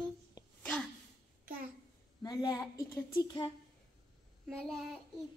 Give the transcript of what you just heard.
ك. ملائكتك. ملائكتك.